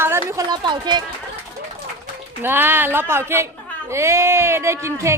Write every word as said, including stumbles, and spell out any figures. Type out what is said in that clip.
แล้วมีคนรอเป่าเค้ก น่ารอเป่าเค้กเอ๊ได้กินเค้ก.